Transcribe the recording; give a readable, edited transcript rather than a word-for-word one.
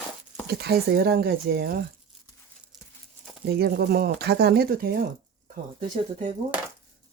이렇게 다 해서 11가지예요. 네, 이런 거 뭐 가감해도 돼요. 더 드셔도 되고.